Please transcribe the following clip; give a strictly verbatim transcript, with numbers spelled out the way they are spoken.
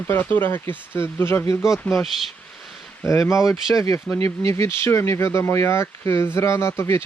Temperaturach, jak jest duża wilgotność, mały przewiew, no nie, nie wietrzyłem nie wiadomo jak, z rana to wiecie.